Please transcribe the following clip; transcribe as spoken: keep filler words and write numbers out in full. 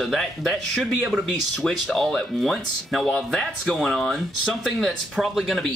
So that, that should be able to be switched all at once. Now, while that's going on, something that's probably going to be